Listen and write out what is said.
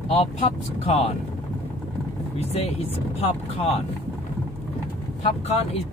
Or popcorn. We say it's popcorn. Popcorn is.